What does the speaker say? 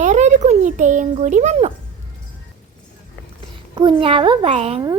വേറൊരു കുഞ്ഞി തെയ്യം കൂടി വന്നു. കുഞ്ഞാവ് ഭയങ്കര.